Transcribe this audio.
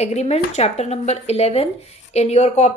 Agreement, chapter number 11 in your copy.